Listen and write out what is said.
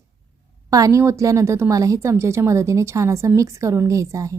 पाणी ओतल्यानंतर तुम्हाला हे चमच्याच्या मदतीने छान असं मिक्स करून घ्यायचं आहे.